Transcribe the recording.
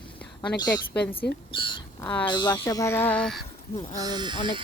অনেকটা এক্সপেন্সিভ। আর বাসা ভাড়া অনেক।